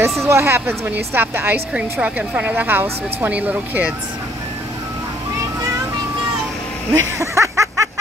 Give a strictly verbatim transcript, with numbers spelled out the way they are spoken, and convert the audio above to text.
This is what happens when you stop the ice cream truck in front of the house with twenty little kids. Me too, me too.